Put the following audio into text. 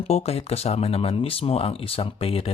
Po kahit kasama naman mismo ang isang.